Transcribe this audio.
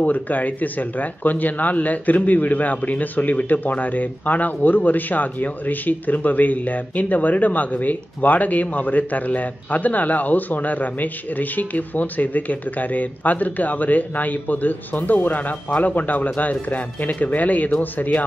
ஊருக்கு அழைத்து செல்றேன், கொஞ்ச நாள்ல திரும்பி விடுவேன் அப்படின்னு சொல்லிவிட்டு போனாரு. ஆனா ஒரு வருஷம் ஆகியும் ரிஷி திரும்பவே இல்லை. இந்த வருடமாகவே வாடகையும் அவரு தரல. அதனால ஹவுஸ் ஓனர் ரமேஷ் ரிஷிக்கு போன் செய்து கேட்டிருக்காரு. அதற்கு அவரு, நான் இப்போது சொந்த ஊரான பாலகொண்டாவில தான் இருக்கிறேன், எனக்கு வேலை எதுவும் சரியா